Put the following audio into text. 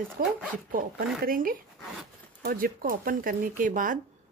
इसको जिप को ओपन करेंगे और जिप को ओपन करने के बाद।